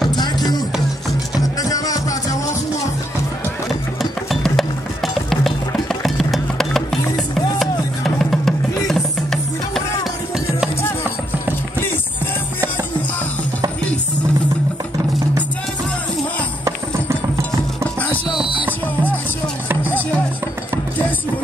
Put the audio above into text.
Thank you. Ẹ jẹ́ máa pàtẹ́wọ́ fún wọn. Ladies and gentlemen, please, we don't want anybody moving right now. Please stay where you are. Please stay where you are. Ẹ ṣé o, ẹ ṣé o, ẹ ṣé o, ẹ ṣé o. Jésù.